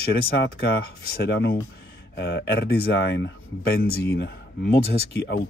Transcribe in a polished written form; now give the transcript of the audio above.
60 v sedanu, R-Design, benzín, moc hezký auto.